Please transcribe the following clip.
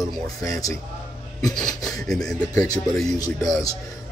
Little more fancy in the picture, but it usually does.